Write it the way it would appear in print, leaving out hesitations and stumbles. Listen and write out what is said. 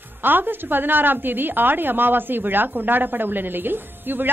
August 16ஆம் தேதி ஆடி அமாவாசை விழா கொண்டாடப்பட உள்ள நிலையில் இவ்விழா.